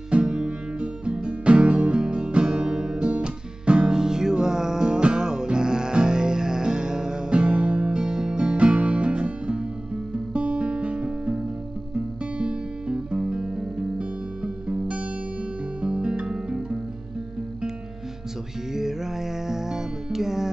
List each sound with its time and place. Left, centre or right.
0.1 s music: right
8.0 s music: centre
14.4 s music: right
18.7 s music: centre